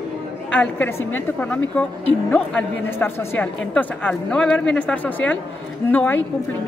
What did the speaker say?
Al crecimiento económico y no al bienestar social. Entonces, al no haber bienestar social, no hay cumplimiento.